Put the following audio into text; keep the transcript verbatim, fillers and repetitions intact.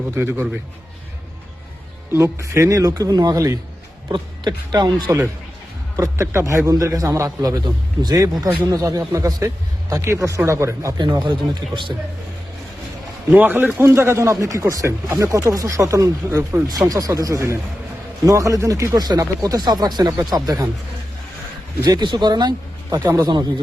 প্রতিনিধি করবে। লোক ফেনী, লক্ষ্মীপুর, নোয়াখালী প্রত্যেকটা অঞ্চলের প্রত্যেকটা ভাই বোনদের কাছে আমার আকুল আবেদন, যে ভোটার জন্য যাবে আপনার কাছে তাকেই প্রশ্নটা করেন, আপনি নোয়াখালীর জন্য কি করছেন, নোয়াখালীর কোন জায়গার জন্য আপনি কি করছেন, আপনি কত বছর স্বতন্ত্র সংসদ সদস্য ছিলেন, নোয়াখালীর জন্য কি করছেন, আপনি কোথায় চাপ রাখছেন, আপনার চাপ দেখান। যে কিছু করে নাই তাকে আমরা জনপ্রতিনিধি।